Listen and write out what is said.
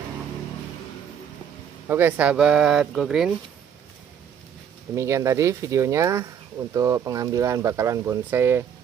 Oke sahabat Go Green, demikian tadi videonya untuk pengambilan bakalan bonsai.